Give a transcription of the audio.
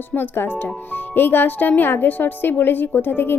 Cosmos গাছটা। এই গাছটা আমি আগের শর্টসেই বলেছি কোথা থেকে।